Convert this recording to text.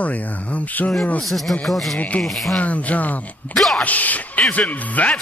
I'm sure your assistant coaches will do a fine job. Gosh, isn't that